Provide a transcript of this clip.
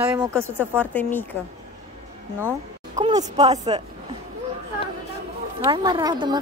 Avem o căsuță foarte mică, nu? Cum nu-ți pasă? Hai mă, Radu, mă.